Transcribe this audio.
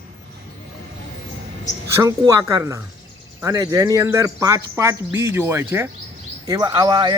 શંકુ આકારના અને જેની અંદર પાંચ પાંચ બીજ હોય છે, એવા આવા.